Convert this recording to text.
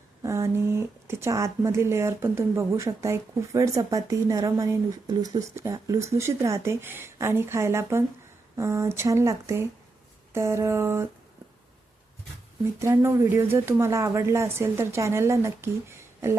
आणि त्याच्या आतमधली लेअर पण तुम्ही बघू शकता. एक खूप वेळ चपाती नरम आणि लुसलुशीत राहते आणि खायला पण छान लागते. तर मित्रांनो, व्हिडिओ जर तुम्हाला आवडला असेल तर चॅनलला नक्की.